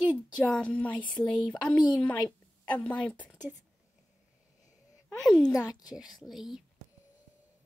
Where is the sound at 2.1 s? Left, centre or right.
Left.